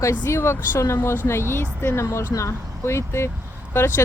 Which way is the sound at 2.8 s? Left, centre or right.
Left.